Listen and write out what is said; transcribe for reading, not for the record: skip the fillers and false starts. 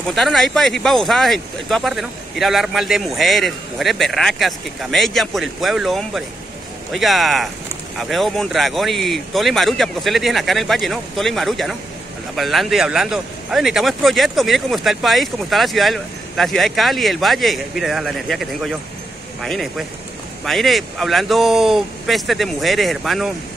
Montaron ahí para decir babosadas en toda parte, ¿no? Ir a hablar mal de mujeres, mujeres berracas que camellan por el pueblo, hombre. Oiga, Alfredo Mondragón y Tola y Marulla, porque ustedes les dicen acá en el valle, ¿no? Tola y Marulla, ¿no? Hablando y hablando. A ver, necesitamos proyectos, mire cómo está el país, cómo está la ciudad de Cali, el valle. Mire la energía que tengo yo. Imagínese, pues. Imagínese, hablando pestes de mujeres, hermano.